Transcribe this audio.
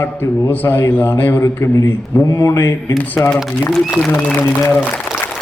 விவசாயிகள் அனைவருக்கும் இனி மும்முனை மின்சாரம் 24 மணி நேரம்.